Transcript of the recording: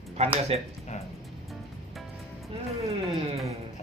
Partner Set อ่า อืม